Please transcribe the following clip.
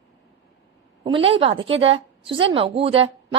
وبنلاقي بعد كده سوزان موجودة مع.